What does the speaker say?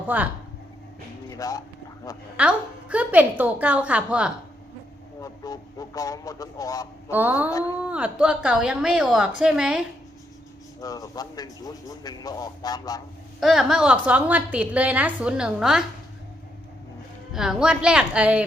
พ่อ นี่ละ เอ้า คือเป็นตัวเก่าค่ะพ่อ เออ ตัวเก่ามันทันออก อ๋อ ตัวเก่ายังไม่ออกใช่ไหม เออ ฝัน 1001 มาออกตามหลัง เออ มาออกสองงวดติดเลยนะ 01 เนาะ งวดแรกไอ้